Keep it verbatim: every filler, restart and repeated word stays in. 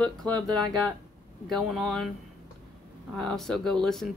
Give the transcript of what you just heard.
Book club that I got going on. I also go listen.